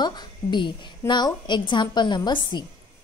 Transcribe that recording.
B. Now example number C.